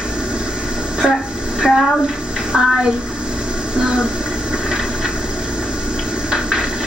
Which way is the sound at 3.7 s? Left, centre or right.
Right.